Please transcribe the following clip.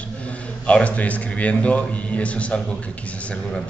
Ahora estoy escribiendo y eso es algo que quise hacer durante